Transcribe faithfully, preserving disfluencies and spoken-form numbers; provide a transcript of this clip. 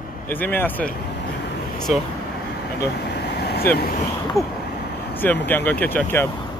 You see me I say? So I go see see I can go catch a cab.